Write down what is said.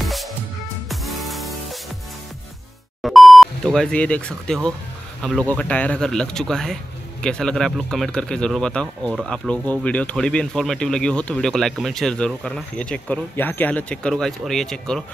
तो गाइस ये देख सकते हो हम लोगों का टायर अगर लग चुका है। कैसा लग रहा है आप लोग कमेंट करके ज़रूर बताओ। और आप लोगों को वीडियो थोड़ी भी इन्फॉर्मेटिव लगी हो तो वीडियो को like comment share ज़रूर करना। ये चेक करो यहाँ की हालत चेक करो गाइस, और ये चेक करो।